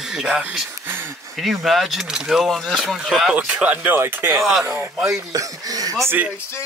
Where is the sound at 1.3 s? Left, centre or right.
Centre.